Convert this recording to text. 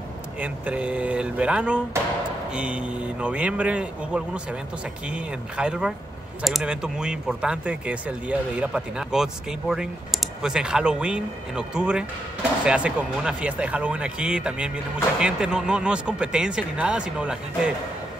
Entre el verano y noviembre hubo algunos eventos aquí en Heidelberg. Hay un evento muy importante que es el día de ir a patinar, Go Skateboarding. Pues en Halloween, en octubre, se hace como una fiesta de Halloween aquí, también viene mucha gente. No es competencia ni nada, sino la gente.